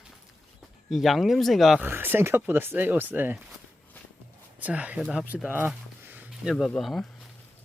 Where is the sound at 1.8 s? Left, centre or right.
Right.